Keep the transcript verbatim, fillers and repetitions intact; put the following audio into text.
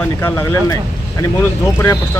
निकाल लागलेला नाही आणि म्हणून जोपर्यंत प्रश्न.